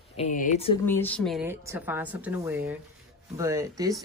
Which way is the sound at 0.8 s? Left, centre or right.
Centre.